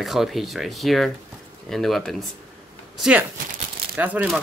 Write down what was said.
The color page right here, and the weapons. So yeah, that's what I'm.